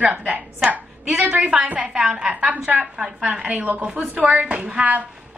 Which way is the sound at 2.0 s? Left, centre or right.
Right.